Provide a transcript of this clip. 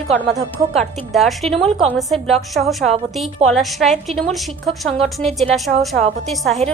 কর্মাধ্যক্ষ কার্তিক দাস, তৃণমূল কংগ্রেসের ব্লক সহ সভাপতি পলাশ রায়, তৃণমূল শিক্ষক সংগঠনের জেলা সহ সভাপতি সাহেরুল।